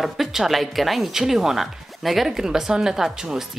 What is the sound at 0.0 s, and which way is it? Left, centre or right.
Speech, centre.